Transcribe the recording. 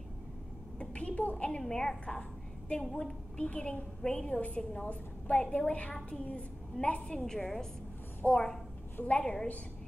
The people in America, they would be getting radio signals, but they would have to use messengers or letters.